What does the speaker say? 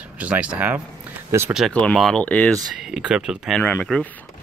which is nice to have. This particular model is equipped with a panoramic roof.